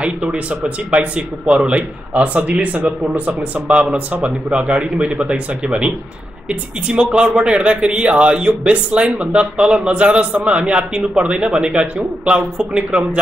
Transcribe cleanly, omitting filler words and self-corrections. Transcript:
High तोडेसकेपछि 2200को परोलाई सजिलैसँग तोड्न सक्ने सम्भावना छ भन्ने कुरा अगाडि नै मैले बताइसकेँ भने इचिमो क्लाउडबाट हेर्दाखेरि यो बेस लाइनभन्दा तल नजाँदासम्म हामी आत्तिनु पर्दैन भनेका थियौँ। क्लाउड फुक्ने क्रम।